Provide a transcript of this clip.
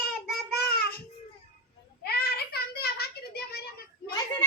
বাবা।